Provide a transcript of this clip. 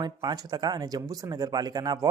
5% અને જંબુસર નગરપાલિકાના વોર્ડ.